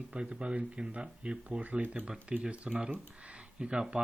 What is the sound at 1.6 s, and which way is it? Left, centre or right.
Speech, right.